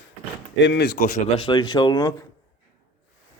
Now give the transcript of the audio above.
Evimiz qoşa daşla inşa olunub.